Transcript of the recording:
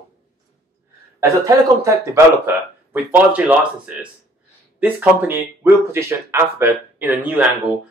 As a telecom tech developer with 5G licenses, this company will position Alphabet in a new angle